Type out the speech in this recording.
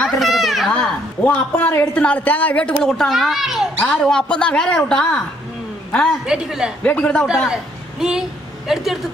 உன் அப்பனார எடுத்து 4 தேங்காய் வேட்டுக்குள்ள விட்டானா? யாரு உன் அப்பன் தான்? வேற யார் விட்டான்? வேட்டிக்குள்ள தான் விட்டான். நீ எடுத்து எடுத்து.